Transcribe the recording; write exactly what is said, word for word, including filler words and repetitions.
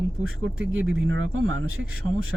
Push করতে গিয়ে বিভিন্ন রকম মানসিক সমস্যা।